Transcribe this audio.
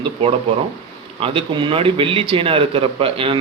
போட போகிறோம். அதுக்கு முன்னாடி வெள்ளி செயினாக இருக்கிறப்ப, ஏன்னா